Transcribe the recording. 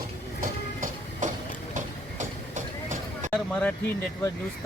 Marathi network news.